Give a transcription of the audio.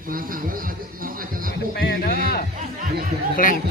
มาสาวว่าเราอาจจะรับ6 ทีมนะ แกล้ง